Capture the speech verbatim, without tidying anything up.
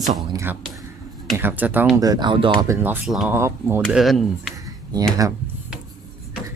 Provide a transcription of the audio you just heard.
สองกันครับ เนี่ยครับจะต้องเดิน outdoor เป็น loft loft modern เนี่ยครับ